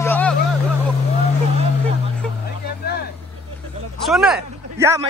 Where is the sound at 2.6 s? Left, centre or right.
Left.